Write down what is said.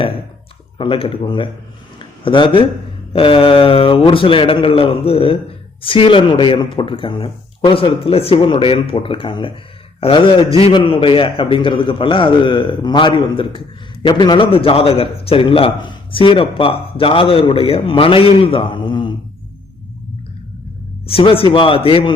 நல்லா கேட்டுக்கோங்க. அதாவது ஒரு சில இடங்கள்ல வந்து சீலனுடையன்னு போட்டிருக்காங்க, ஒரு சில இடத்துல சிவனுடையன்னு போட்டிருக்காங்க. அதாவது ஜீவனுடைய அப்படிங்கிறதுக்கு பல அது மாறி வந்திருக்கு. எப்படினாலும் அந்த ஜாதகர், சரிங்களா, சீரப்பா ஜாதகருடைய மனையில் தானும் சிவசிவா.